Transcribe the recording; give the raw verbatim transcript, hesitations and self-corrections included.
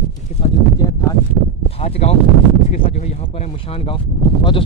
इसके साथ जो नीचे है थाच थाच गाँव, इसके साथ जो है यहाँ पर है मुशान गाँव। और दोस्तों।